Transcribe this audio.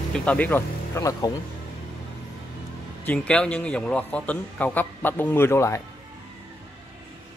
Chúng ta biết rồi, rất là khủng. Chuyên kéo những dòng loa khó tính cao cấp bass 40 đô lại.